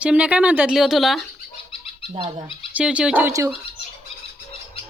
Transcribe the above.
चिमण्या काय म्हणतात लिओ तुला? दादा. चिव चिव चिव चिव.